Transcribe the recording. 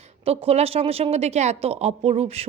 তো খোলার সঙ্গে সঙ্গে দেখি এত অপরূপ।